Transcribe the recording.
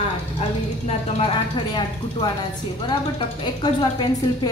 8. આવી રીતના તમારે આઠડે આઠ ઘૂંટવાના છે, બરાબર? એક જ વાર પેન્સિલ.